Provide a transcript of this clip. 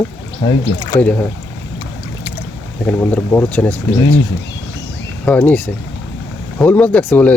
হ্যাঁ। দেখেন বন্ধুরা, বড় চাইনিজ পুঁটি মাছ। হ্যাঁ, নিচে হোল মাছ দেখছে বলে।